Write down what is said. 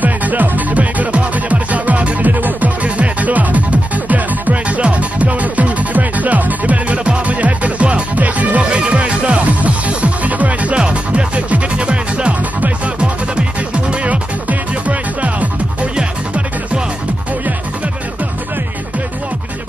Brain cell. Your brain gonna pop and your body start rocking. And you walk up against head swell. Yeah, brain cell. Going up to your brain cell. Your belly gonna pop and your head gonna swell. Yeah, you walk in your brain cell. In your brain cell. Yes, you're kicking in your brain cell. Baseline pump and the beat is real in your brain cell. Oh yeah, your body gonna swell. Oh yeah, your belly gonna bust the blade. You walk in your